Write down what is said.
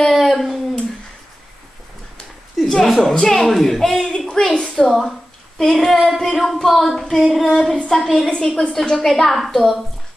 Sì, non so, non so dire. Questo per un po' per sapere se questo gioco è adatto.